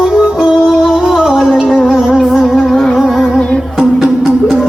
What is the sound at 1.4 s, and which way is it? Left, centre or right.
Music, centre.